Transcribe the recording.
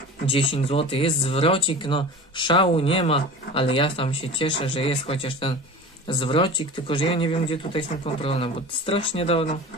10 zł. Jest zwrocik, no szału nie ma, ale ja tam się cieszę, że jest chociaż ten zwrocik, tylko że ja nie wiem, gdzie tutaj są kontrolne, bo strasznie dawno